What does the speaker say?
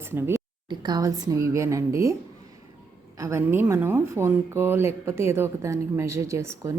కావాల్సినవి ఇవేనండి. అవన్నీ మనం ఫోన్కో లేకపోతే ఏదో ఒక దానికి మెజర్ చేసుకొని.